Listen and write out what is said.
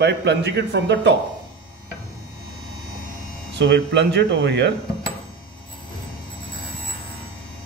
By plunging it from the top. So we'll plunge it over here.